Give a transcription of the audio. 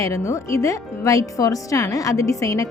ആയിരുന്നു. ഇത് white forest ആണ്. അത് ഡിസൈനൊക്കെ.